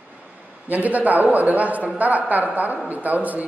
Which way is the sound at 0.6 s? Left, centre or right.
Right.